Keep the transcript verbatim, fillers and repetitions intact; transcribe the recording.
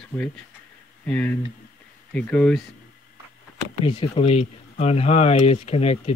Switch, and it goes basically on high, it's connected.